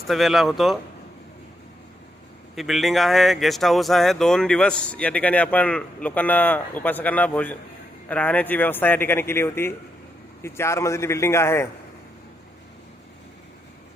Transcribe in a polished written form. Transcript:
वास्तव्याला होतो. ही बिल्डिंग आहे, गेस्ट हाऊस आहे. 2 दिवस या ठिकाणी आपण लोकांना, उपासकांना राहण्याची व्यवस्था या ठिकाणी केली होती. ही चार मजली बिल्डिंग आहे.